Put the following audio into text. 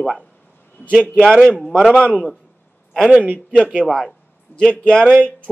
કહેવાય. જે ક્યારેય મરવાનું નથી એને નિત્ય કહેવાય. જે ક્યારેય